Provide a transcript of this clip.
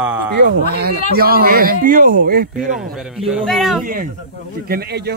Piojo. Piojo. Es piojo, es piojo. Espérame, espérame. Bien. Que ellos.